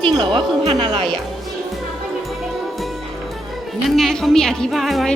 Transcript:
จริงเหรอว่าคือพันธุ์อะไรอ่ะ นั่นไงเขามีอธิบายไว้